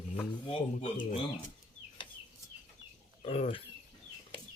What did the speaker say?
Mbuo mbuo.